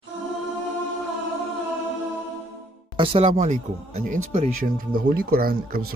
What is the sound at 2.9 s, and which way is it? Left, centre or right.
Speech, right.